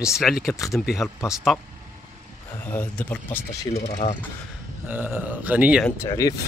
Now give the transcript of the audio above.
السلعة اللي كتخدم بها الباستا، دابا الباستا شينو راها غنية عن التعريف.